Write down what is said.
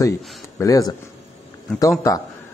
Aí, beleza? Então tá.